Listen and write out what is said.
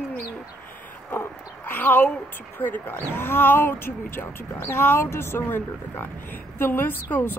Me how to pray to God, how to reach out to God, how to surrender to God. The list goes